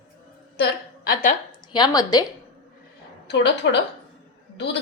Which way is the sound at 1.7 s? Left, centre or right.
Centre.